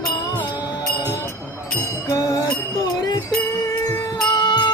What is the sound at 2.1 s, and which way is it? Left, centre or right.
Music, left.